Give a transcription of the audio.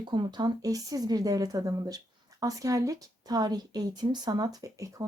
Komutan, eşsiz bir devlet adamıdır. Askerlik, tarih, eğitim, sanat ve ekonomi.